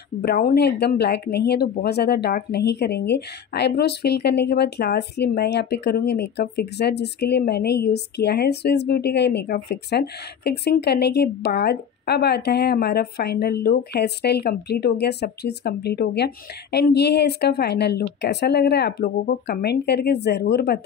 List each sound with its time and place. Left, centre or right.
0.2 s speech: left